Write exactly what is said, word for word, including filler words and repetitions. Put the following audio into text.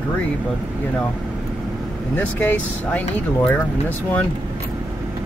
Agree, but you know, in this case, I need a lawyer. In this one,